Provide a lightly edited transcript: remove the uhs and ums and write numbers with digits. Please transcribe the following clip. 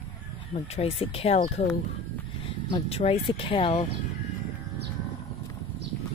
Mag-tricycle ko. Mag-tricycle.